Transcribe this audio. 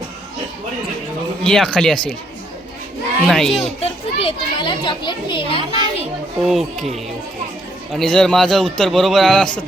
या खाली असेल. नाही. उत्तर चुकले, तुम्हाला चॉकलेट मिळणार नाही. ओके. आणि जर माझं उत्तर बरोबर आलं असतं?